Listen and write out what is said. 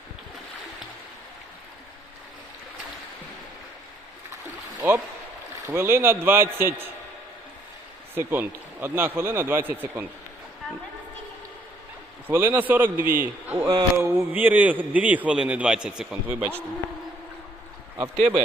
Оп. Хвилина 20 секунд. 1 хвилина 20 секунд. Хвилина 42. У Віри 2 хвилини 20 секунд, вибачте. А в тебе?